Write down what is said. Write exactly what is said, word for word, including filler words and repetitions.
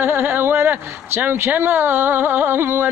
Were çemkenam.